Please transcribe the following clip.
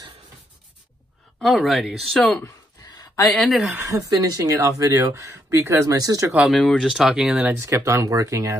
Alrighty, so I ended up finishing it off video because my sister called me and we were just talking, and then I just kept on working.